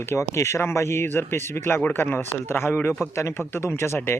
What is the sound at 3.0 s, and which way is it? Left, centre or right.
Speech, left.